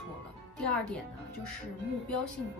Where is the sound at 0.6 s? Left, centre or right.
Centre.